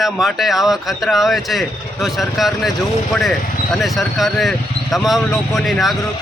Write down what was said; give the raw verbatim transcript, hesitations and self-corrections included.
માટે આવા ખતરા આવે છે તો સરકારને જોવું પડે અને સરકારને તમામ લોકોની નાગરિક.